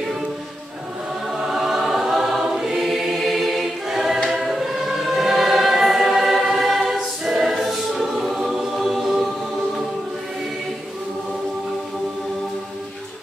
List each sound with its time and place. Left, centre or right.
1.4 s choir: centre